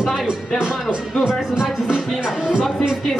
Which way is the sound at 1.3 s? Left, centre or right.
Centre.